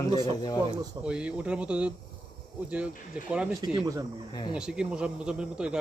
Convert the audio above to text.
ওই ওটার মতো ওই যে কড়া মিষ্টি, সিকিম মোসাম্বির মতো এটা।